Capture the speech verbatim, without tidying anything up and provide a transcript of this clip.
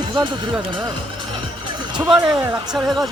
구간도 들어가잖아요. 초반에 낙차를 해가지고.